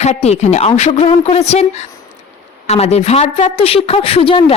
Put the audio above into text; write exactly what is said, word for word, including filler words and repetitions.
শিক্ষার্থী এখানে অংশগ্রহণ করেছেন। আমাদের ভারপ্রাপ্ত শিক্ষক সুজন।